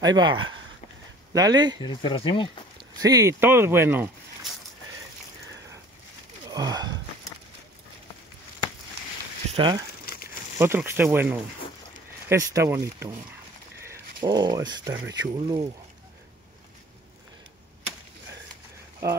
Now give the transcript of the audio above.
Ahí va. Dale. ¿Quieres este racimo? Sí, todo es bueno. Oh. Está. Otro que esté bueno. Ese está bonito. Oh, ese está re chulo.